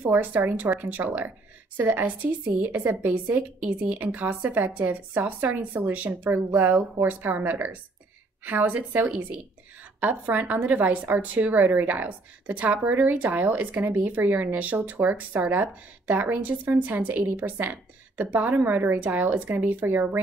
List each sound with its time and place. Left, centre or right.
0.0 s a woman's voice: right